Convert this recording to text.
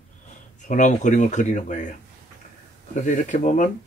소나무 그림을 그리는 거예요. 그래서 이렇게 보면.